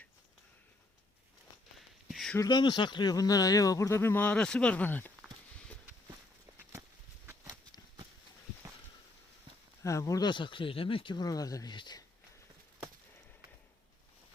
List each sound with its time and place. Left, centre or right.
2.0 s a sound: centre
2.5 s speech: left
9.8 s speech: left
10.2 s speech: left